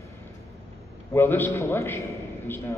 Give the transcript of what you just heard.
Well, this collection is now